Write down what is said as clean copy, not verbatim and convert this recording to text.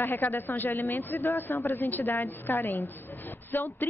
Arrecadação de alimentos e doação para as entidades carentes. São